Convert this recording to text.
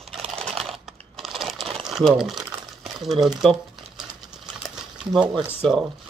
So I'm going to dump them out like so.